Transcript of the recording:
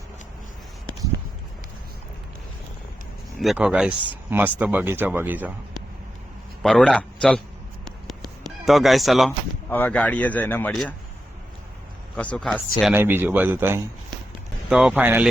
દેખો ગાઈસ, મસ્ત બગીચો બગીચો. પરોડા ચલ. તો ગાઈસ, ચલો હવે ગાડીએ જઈને મળીએ. કશું ખાસ છે નહીં બીજું બધું તો અહીં. તો ફાઇનલી.